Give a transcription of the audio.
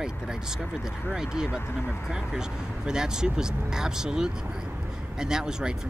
That I discovered that her idea about the number of crackers for that soup was absolutely right. And that was right for